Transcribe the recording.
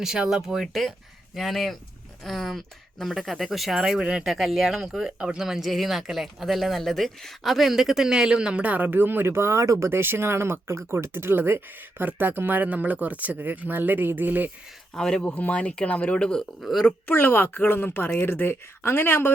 ഇൻഷാ അല്ലാ പോയിട്ട് ഞാൻ നമ്മുടെ കഥയൊക്കെ ഉഷാറായി വിടണം കേട്ടോ. കല്യാണം നമുക്ക് അവിടുന്ന് മഞ്ചേരി നിന്നാക്കല്ലേ, അതല്ല നല്ലത്. അപ്പോൾ എന്തൊക്കെ തന്നെയായാലും നമ്മുടെ അറബിയും ഒരുപാട് ഉപദേശങ്ങളാണ് മക്കൾക്ക് കൊടുത്തിട്ടുള്ളത്. ഭർത്താക്കന്മാരെ നമ്മൾ കുറച്ചൊക്കെ നല്ല രീതിയിൽ അവരെ ബഹുമാനിക്കണം, അവരോട് വെറുപ്പുള്ള വാക്കുകളൊന്നും പറയരുത്. അങ്ങനെ ആകുമ്പോൾ.